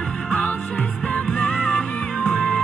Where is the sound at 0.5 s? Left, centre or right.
Left.